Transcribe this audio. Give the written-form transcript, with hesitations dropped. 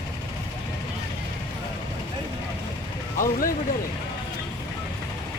அவர் உள்ளே போயிட்டாரு.